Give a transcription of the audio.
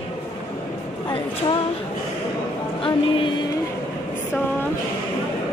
हाल्छ। अनि सो।